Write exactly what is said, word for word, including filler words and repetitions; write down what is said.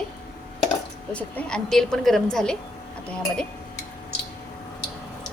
बघू शकताय. आणि तेल पण गरम झाले. आता ह्यामध्ये.